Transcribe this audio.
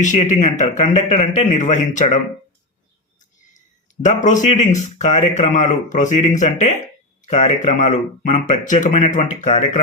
Officiating అంటారు. Conducted అంటే నిర్వహించడం. The proceedings కార్యక్రమాలు. ప్రొసీడింగ్స్ అంటే కార్యక్రమాలు. మనం ప్రత్యేకమైనటువంటి కార్యక్రమం.